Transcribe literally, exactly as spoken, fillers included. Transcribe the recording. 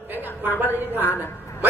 แกอยากฟังว่านิทานอ่ะ